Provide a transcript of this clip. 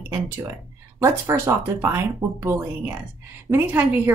Into it. Let's first off define what bullying is. Many times we hear